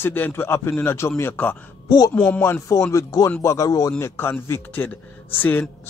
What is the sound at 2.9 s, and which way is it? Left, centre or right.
Speech, left.